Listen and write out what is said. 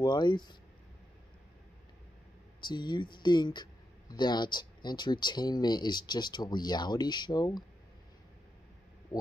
Life? Do you think that entertainment is just a reality show?